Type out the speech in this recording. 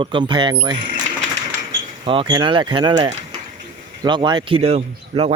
ลดกำแพงไว้ พอแค่นั้นแหละ แค่นั้นแหละ ล็อกไว้ที่เดิม ล็อกไว้